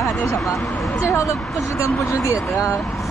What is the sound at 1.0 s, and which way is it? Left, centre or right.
Speech, left.